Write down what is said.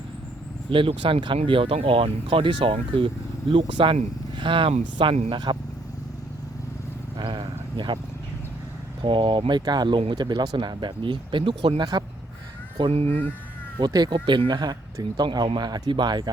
เล่นลูกสั้นครั้งเดียวต้อง on ข้อที่ 2 คือลูกสั้นห้ามสั้นนะครับ เนี่ยครับ พอไม่กล้าลงก็จะเป็นลักษณะแบบนี้ เป็นทุกคนนะครับ คนโปเต้ก็เป็นนะฮะ ถึงต้องเอามาอธิบายกัน